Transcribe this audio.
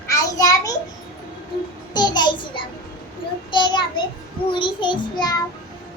আজ আমি ঘুরতে যাইছিলাম, ঘুরতে যাবে পুরী খেয়েছিলাম।